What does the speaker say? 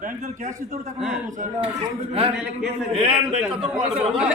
Cash ಇದ್ದವ್ರು ತಗೊಂಡು ಹೋಗ್ಬೋದು ಸರ್. ಏನ್ ಬೇಕಾದ್ರೂ ಮಾಡ್ಬೋದು.